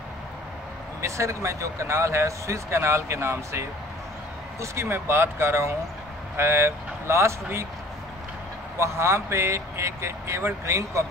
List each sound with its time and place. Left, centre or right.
1.0 s speech: right
8.7 s speech: right